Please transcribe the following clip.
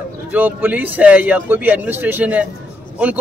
जो पुलिस है या कोई भी एडमिनिस्ट्रेशन है, उनको।